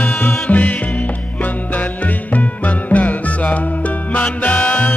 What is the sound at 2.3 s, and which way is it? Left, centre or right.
Music, left.